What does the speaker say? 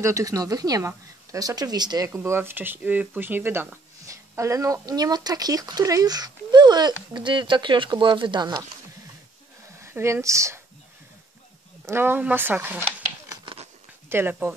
Do tych nowych nie ma. To jest oczywiste, jak była wcześniej, później wydana. Ale no, nie ma takich, które już były, gdy ta książka była wydana. Więc no, masakra. Tyle powiem.